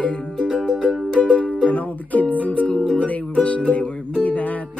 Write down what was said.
And all the kids in school, they were wishing they were me that.